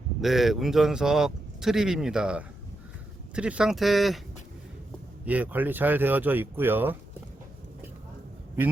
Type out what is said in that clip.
네, 운전석 트립입니다. 트립 상태 예, 관리 잘 되어져 있고요.